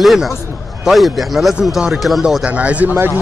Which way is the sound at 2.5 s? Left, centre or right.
Centre.